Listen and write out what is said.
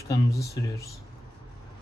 Yapışkanımızı sürüyoruz.